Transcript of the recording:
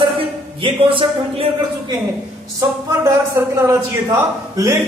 Circle, ये concept हम clear कर चुके हैं। सब पर डार्क सर्किल आना चाहिए था, लेकिन।